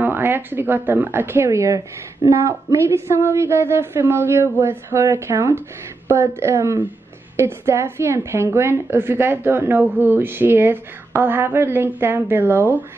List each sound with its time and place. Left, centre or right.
0.0 s a woman's voice: right